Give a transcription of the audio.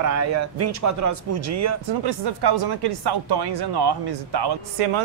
Praia 24 horas por dia. Você não precisa ficar usando aqueles saltões enormes e tal. Semana